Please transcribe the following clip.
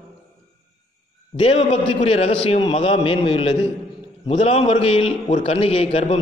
தேவ பக்திக்குரிய ரகசியம் மகா மேன்மையுள்ளது. முதலாம் வருகையில் ஒரு கன்னிகை கர்ப்பம்.